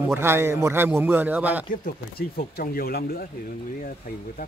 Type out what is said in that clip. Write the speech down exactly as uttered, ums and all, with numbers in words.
Một hai một hai mùa mưa nữa bác ạ. Tiếp tục phải chinh phục trong nhiều năm nữa thì mới thành cái tác.